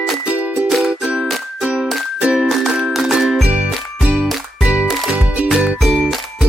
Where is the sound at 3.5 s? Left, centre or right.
Centre.